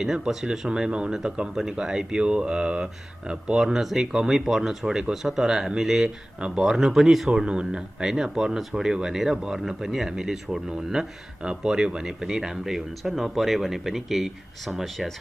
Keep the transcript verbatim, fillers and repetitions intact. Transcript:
होइन। पछिल्लो समयमा हुन त कम्पनीको आइपिओ पर्न चाहिँ कमै पर्न छोडेको छ, तर हामीले भर्न पनि छोड्नुहुन्न होइन। पर्न छोड्यो भनेर भर्न पनि हामीले छोड्नुहुन्न। पर्यो भने पनि राम्रै हुन्छ, नपर्यो भने पनि केही समस्या।